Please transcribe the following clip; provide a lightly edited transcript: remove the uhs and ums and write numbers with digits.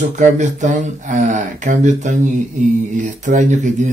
Esos cambios tan extraños que tiene.